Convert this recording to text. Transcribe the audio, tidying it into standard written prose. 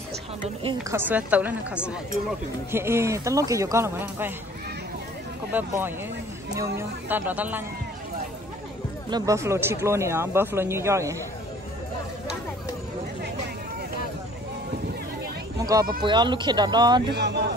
ချောင်းတော့အေးခဆွဲတော့လည်းခဆွဲဟေးတလောကရကောလာမလားကွယ်ကိုဘဘောယေမျိုးမျိုးတတော်တလန်လ Buffalo ချီကလိုနီနော် Buffalo New York ယေမကပပွေအလုခေတော်တော်။